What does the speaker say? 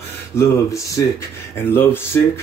Love is sick and love sick.